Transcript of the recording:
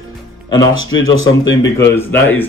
an ostrich or something, because that is